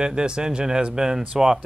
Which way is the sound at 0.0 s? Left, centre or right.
Right.